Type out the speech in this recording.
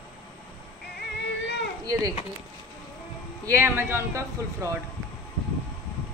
ये देखिए, ये अमेज़न का फुल फ्रॉड।